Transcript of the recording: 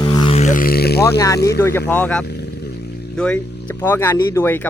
เฉพาะงานนี้โดยเฉพาะครับ โดยเฉพาะงานนี้โดยกับ